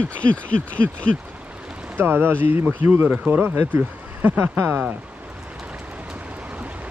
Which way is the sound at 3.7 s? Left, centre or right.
Right.